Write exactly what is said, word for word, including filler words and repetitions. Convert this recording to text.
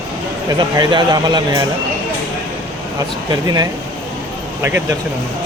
त्याचा फायदा आज आम्हाला मिळाला. आज गर्दी नाही, लगेच दर्शन होणार.